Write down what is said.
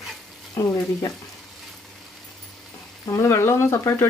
വേവിക്കാം. നമ്മൾ വെള്ളമൊന്നും സെപ്പറേറ്റ്.